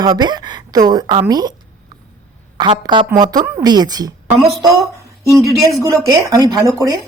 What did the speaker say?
হবে, তো আমি হাফ কাপ মতন দিয়েছি। সমস্ত ইনগ্রিডিয়েন্টসগুলোকে আমি ভালো করে